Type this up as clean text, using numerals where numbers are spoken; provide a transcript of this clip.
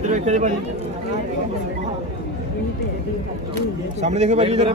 सामने देखो भाजी इधर।